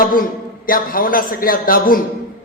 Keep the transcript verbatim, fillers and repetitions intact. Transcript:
दाबून, त्या भावना सगळ्या दाबून.